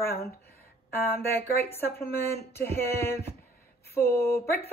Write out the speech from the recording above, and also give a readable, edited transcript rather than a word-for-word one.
Around. They're a great supplement to have for breakfast.